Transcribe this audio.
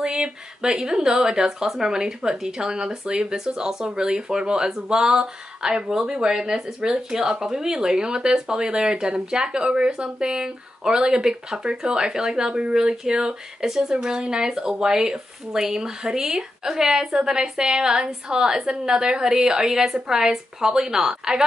Sleeve, but even though it does cost more money to put detailing on the sleeve, this was also really affordable as well. I will be wearing this. It's really cute. I'll probably be layering with this, probably layer a denim jacket over or something, or like a big puffer coat. I feel like that'll be really cute. It's just a really nice white flame hoodie. Okay guys, so the next thing on this haul is another hoodie. Are you guys surprised? Probably not. I got